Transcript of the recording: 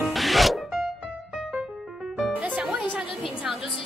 那想问一下，就是平常就是。